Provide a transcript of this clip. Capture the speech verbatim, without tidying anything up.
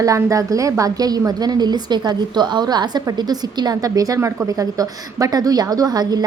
ಅಂದಾಗಲೇ ಭಾಗ್ಯ ಈ ಮದುವೆನ ನಿಲ್ಲಿಸಬೇಕಾಗಿತ್ತು. ಅವರು ಆಸೆ ಪಟ್ಟಿದ್ದು ಸಿಕ್ಕಿಲ್ಲ ಅಂತ ಬೇಜಾರು ಮಾಡ್ಕೋಬೇಕಾಗಿತ್ತು. ಬಟ್ ಅದು ಯಾವುದೂ ಆಗಿಲ್ಲ.